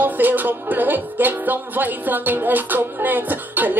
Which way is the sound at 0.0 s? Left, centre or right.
Right.